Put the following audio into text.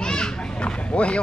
โอ้ย